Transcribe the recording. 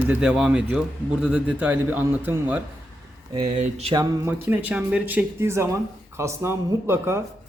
Devam ediyor. Burada da detaylı bir anlatım var. Makine çemberi çektiği zaman kasnağın mutlaka